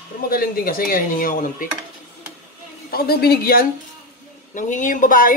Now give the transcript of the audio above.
Pero magaling din kasi kaya hiningi ako ng pic. Ako daw binigyan. Nang hingi yung babae.